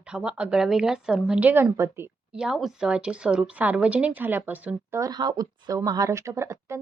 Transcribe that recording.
व आगळावेगळा सण म्हणजे गणपती. या उत्सवाचे स्वरूप सार्वजनिक झाल्यापासून तर हा उत्सव महाराष्ट्रभर अत्यंत.